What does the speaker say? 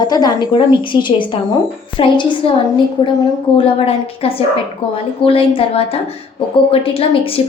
దాన్ని కూడా మిక్సీ చేస్తాము. ఫ్రై చేసినవన్నీ కూడా మనం కూల్ అవ్వడానికి కాసేపు పెట్టుకోవాలి. కూల్ అయిన తర్వాత ఒక్కొక్కటి ఇట్లా మిక్సీ.